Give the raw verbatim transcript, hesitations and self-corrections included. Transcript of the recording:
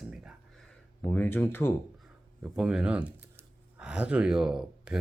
무명중 이 보면은 아주 요.